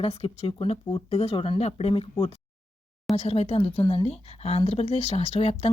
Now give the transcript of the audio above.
Skip చేయకుండా పూర్తిగా చూడండి, అప్పుడే మీకు పూర్తి సమాచారం అయితే అందుతుందండి. ఆంధ్రప్రదేశ్ రాష్ట్ర వ్యాప్తంగా.